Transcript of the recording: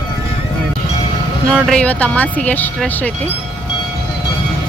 ನೋಡ್ರಿ, ಇವತ್ತು ಅಮಾಸಿಗೆ ಎಷ್ಟು ರಶ್ ಐತಿ.